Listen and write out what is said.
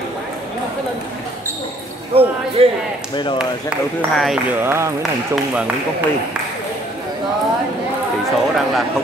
Bây giờ set đấu thứ hai giữa Nguyễn Thành Trung và Nguyễn Quốc Huy. Tỷ số đang là.